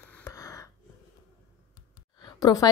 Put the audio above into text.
Profile.